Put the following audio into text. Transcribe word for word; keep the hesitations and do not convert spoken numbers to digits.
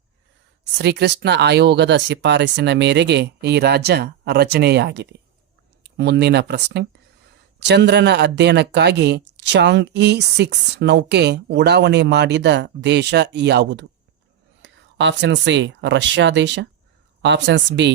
ಶ್ರೀಕೃಷ್ಣ ಆಯೋಗದ ಶಿಫಾರಸಿನ ಮೇರೆಗೆ ಈ ರಾಜ್ಯ ರಚನೆಯಾಗಿದೆ. ಮುಂದಿನ ಪ್ರಶ್ನೆ, ಚಂದ್ರನ ಅಧ್ಯಯನಕ್ಕಾಗಿ ಚಾಂಗ್ ಇ ಸಿಕ್ಸ್ ನೌಕೆ ಉಡಾವಣೆ ಮಾಡಿದ ದೇಶ ಯಾವುದು? ಆಪ್ಷನ್ಸ್ ಎ ರಷ್ಯಾ ದೇಶ, ಆಪ್ಷನ್ಸ್ ಬಿ.